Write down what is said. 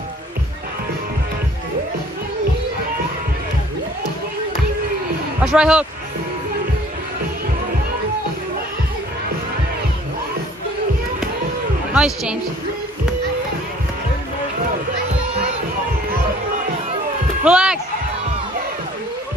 Watch right hook. Nice, James. Relax.